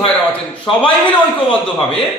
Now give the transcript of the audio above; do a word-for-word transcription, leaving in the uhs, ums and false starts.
ভাইরা আছেন, সবাই মিলে ঐক্যবদ্ধভাবে।